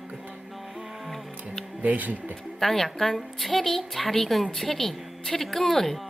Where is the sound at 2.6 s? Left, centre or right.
Centre.